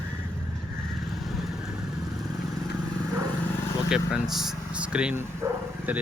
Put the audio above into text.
Okay friends, screen.